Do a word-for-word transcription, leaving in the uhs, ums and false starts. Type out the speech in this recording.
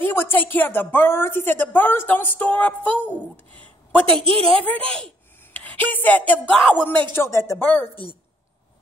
He would take care of the birds. He said the birds don't store up food, but they eat every day. He said if God would make sure that the birds eat,